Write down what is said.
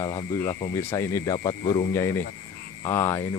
Alhamdulillah pemirsa, ini dapat burungnya ini. Ah, ini.